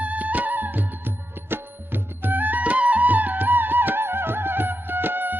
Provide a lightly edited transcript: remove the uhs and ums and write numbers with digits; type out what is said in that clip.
(no speech)